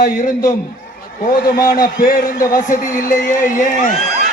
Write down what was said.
இருந்தும் போதுமான பேருந்து வசதி இல்லையே ஏன்?